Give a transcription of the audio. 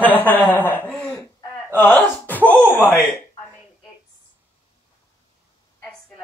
Oh, that's poor, mate. I mean, it's escalated.